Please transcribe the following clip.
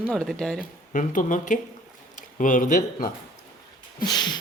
ഒന്നും കൊടുത്തിട്ടാരും. എന്തൊന്നൊക്കെ വെറുതെ തിന്നാ.